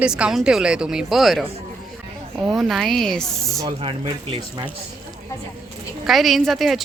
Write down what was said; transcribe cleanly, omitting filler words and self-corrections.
Discount ठेवलंय तुम्ही. बरं, ओ nice. All handmade placemats. काय रेंज जाते ह्याची?